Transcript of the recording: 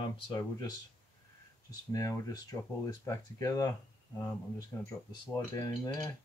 So we'll just now we'll just drop all this back together. I'm just going to drop the slide down in there.